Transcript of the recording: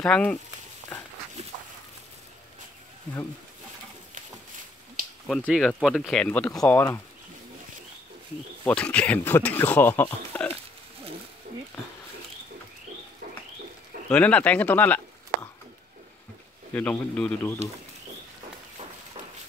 ทั้ง ครับ คนที่ก็ปวดถึงแขนปวดถึงคอเนาะ ปวดถึงแขนปวดถึงคอ เออนั่นน่ะแตงขึ้นตรงนั้นแหละ เดี๋ยวลองดู